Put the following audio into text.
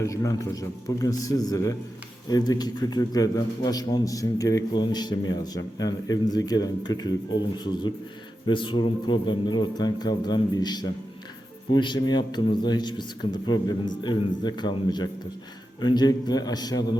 Ercüment Hocam. Bugün sizlere evdeki kötülüklerden ulaşmanız için gerekli olan işlemi yazacağım. Yani evinize gelen kötülük, olumsuzluk ve sorun problemleri ortadan kaldıran bir işlem. Bu işlemi yaptığımızda hiçbir sıkıntı probleminiz evinizde kalmayacaktır. Öncelikle aşağıda